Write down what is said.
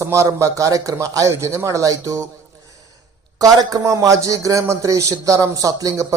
ಸಮಾರಂಭ ಕಾರ್ಯಕ್ರಮ ಆಯೋಜನೆ ಮಾಡಲಾಯಿತು. ಕಾರ್ಯಕ್ರಮ ಮಾಜಿ ಗೃಹ ಮಂತ್ರಿ ಸಿದ್ದಾರಾಮ್ ಸಾತ್ಲಿಂಗಪ್ಪ.